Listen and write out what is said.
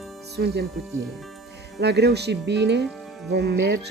Suntem cu tine. La greu și bine vom merge.